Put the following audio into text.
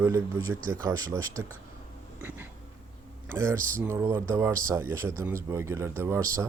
Böyle bir böcekle karşılaştık. Eğer sizin oralarda varsa, yaşadığınız bölgelerde varsa.